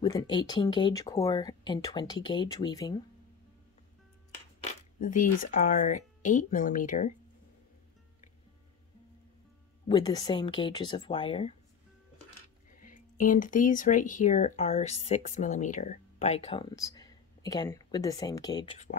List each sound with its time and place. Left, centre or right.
0.0 s speech: centre
4.6 s speech: left
9.8 s speech: centre
12.7 s speech: left